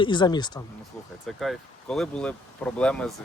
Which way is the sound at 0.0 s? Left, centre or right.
Centre.